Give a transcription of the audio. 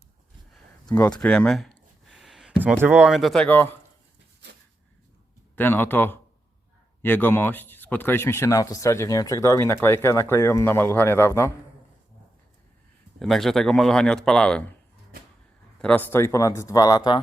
Go odkryjemy. Zmotywował mnie do tego ten oto jegomość. Spotkaliśmy się na autostradzie w Niemczech, dał mi naklejkę, nakleiłem na malucha niedawno. Jednakże tego malucha nie odpalałem. Teraz stoi ponad 2 lata.